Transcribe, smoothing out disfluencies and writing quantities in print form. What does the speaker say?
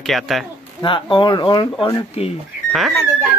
के आता है? हाँ, और की? हाँ?